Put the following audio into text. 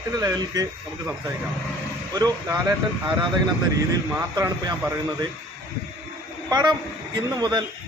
ലെവലിലേക്ക് നമുക്ക് സംസാരിക്കാം. ഒരു ലാലേട്ടൻ ആരാധകൻ എന്ന രീതിയിൽ മാത്രമാണ് ഇപ്പോൾ ഞാൻ പറയുന്നത്. പടം ഇന്ന് മുതൽ